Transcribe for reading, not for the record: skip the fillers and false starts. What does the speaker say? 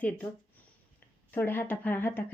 येतो. थोड्या हाताखाली.